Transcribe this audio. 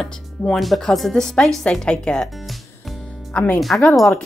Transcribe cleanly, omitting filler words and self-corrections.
One, because of the space they take up. I mean, I got a lot of